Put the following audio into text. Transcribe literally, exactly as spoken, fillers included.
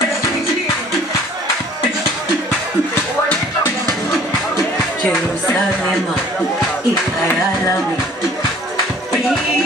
Jerusalema ikhaya lami.